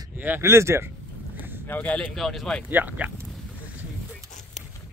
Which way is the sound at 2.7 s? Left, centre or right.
Right.